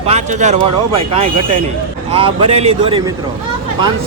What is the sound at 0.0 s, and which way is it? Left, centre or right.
Speech, centre.